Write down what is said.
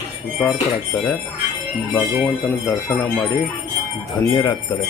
ಕೃತಾರ್ಥರಾಗ್ತಾರೆ. ಭಗವಂತನ ದರ್ಶನ ಮಾಡಿ ಧನ್ಯರಾಗ್ತಾರೆ.